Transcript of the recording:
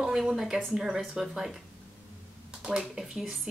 The only one that gets nervous with like if you see